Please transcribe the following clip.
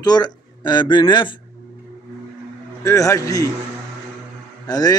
Moteur B9 EHD. هذا.